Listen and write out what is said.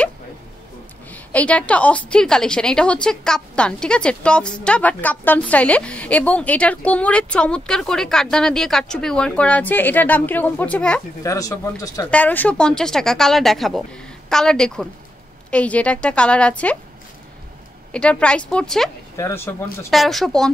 এইটা একটা অস্থির কালেকশন, এটা হচ্ছে কাপ্তান, ঠিক আছে, টপসটা বাট কাপ্তান স্টাইলে, এবং এটার কোমরে চমৎকার করে কাটদানা দিয়ে কাটচুপি ওয়ার্ক করা আছে। এটার দাম কিরকম পড়ছে ভাইয়া? 1350 টাকা। 1350 টাকা। কালার দেখাবো, কালার দেখুন, এই যে এটা একটা কালার আছে, এটার প্রাইস পড়ছে 1350 টাকা।